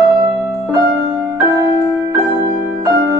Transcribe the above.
(no speech)